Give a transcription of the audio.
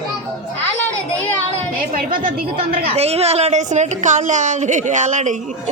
పడిపోతా, దిగు తొందరగా. దెయ్యం ఎలాడేసినట్టు కాళ్ళు ఎలాడే.